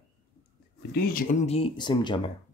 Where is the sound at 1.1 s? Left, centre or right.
Left.